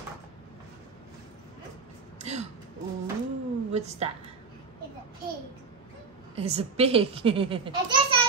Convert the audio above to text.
Ooh, what's that? It's a pig. It's a pig. And this